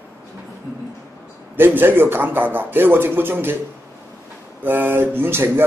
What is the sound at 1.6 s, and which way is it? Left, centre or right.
Speech, right.